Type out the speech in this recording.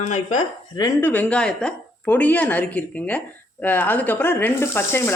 நம்ம இப்போ 2 வெங்காயத்தை பொடியாக நறுக்கியிருக்குங்க. அதுக்கப்புறம் 2 பச்சை மிளகாய்.